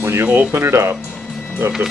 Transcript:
When you open it up, of the